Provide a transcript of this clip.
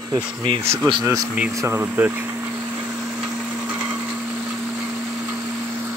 Listen to this mean son of a bitch.